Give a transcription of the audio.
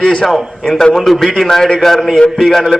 చేశాం. ఇంతకుముందు బీటీ నాయుడు గారిని ఎంపీగా.